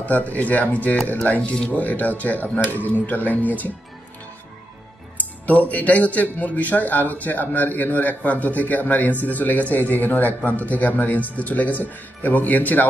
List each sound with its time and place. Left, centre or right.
0.0 s a man's voice: left
5.5 s a man's voice: left